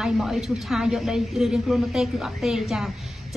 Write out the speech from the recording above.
យមកអីឈូសឆាយយកដីរៀងៗខ្លួននោះទេ គឺអត់ទេចា។